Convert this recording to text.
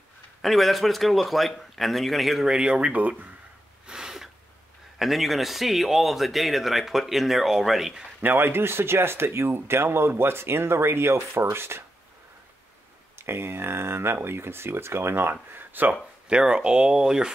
Anyway, that's what it's going to look like, and then you're going to hear the radio reboot. And then you're going to see all of the data that I put in there already. Now, I do suggest that you download what's in the radio first, and that way you can see what's going on. So there are all your